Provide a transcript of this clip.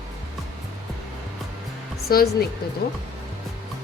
सहज निघतो तो.